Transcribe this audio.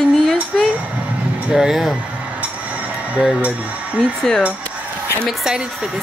New Year's, babe? Yeah, I am. Very ready. Me too. I'm excited for this.